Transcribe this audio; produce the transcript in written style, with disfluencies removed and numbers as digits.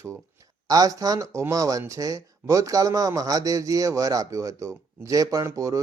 આ સ્થાન ઉમાવન છે. ભૂતકાળમાં મહાદેવજીએ વર આપ્યું હતું, જે પણ પુરુષ.